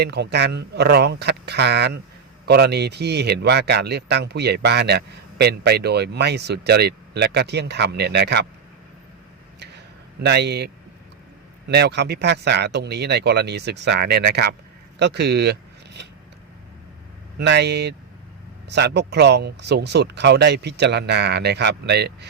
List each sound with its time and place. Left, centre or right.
0.0 s speech: right
9.6 s a sound: right
11.7 s speech: right
17.3 s speech: right